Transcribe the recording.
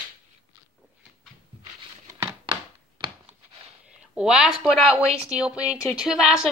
Last but not least, the opening to 2000.